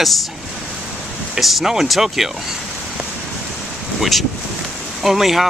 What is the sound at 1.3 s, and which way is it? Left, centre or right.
Speech, centre.